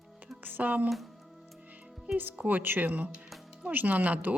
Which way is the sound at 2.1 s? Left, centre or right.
Right.